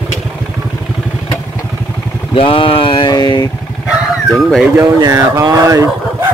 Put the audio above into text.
Rồi, chuẩn bị vô nhà thôi.